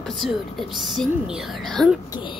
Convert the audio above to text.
Episode of Senor Hunky.